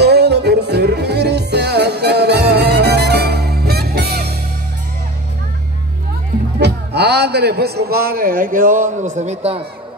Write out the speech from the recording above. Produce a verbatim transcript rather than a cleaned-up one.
Todo por servir se acaba. Ándale pues, compadre, ahí quedó los temitas.